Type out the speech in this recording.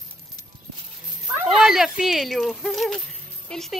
Olha, filho! Eles têm